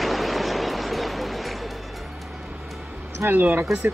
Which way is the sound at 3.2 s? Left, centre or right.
Right.